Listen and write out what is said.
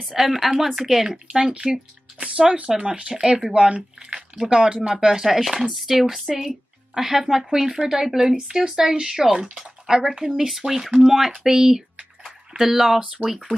And once again, thank you so, so much to everyone regarding my birthday. As you can still see, I have my Queen for a Day balloon. It's still staying strong. I reckon this week might be the last week we